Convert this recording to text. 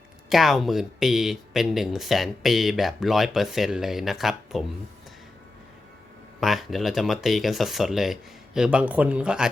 90,000 ปีเป็น 100,000 ปีแบบ 100%เลยนะครับผม มาเดี๋ยวเราจะมาตีกันสดๆเลยบางคนก็อาจ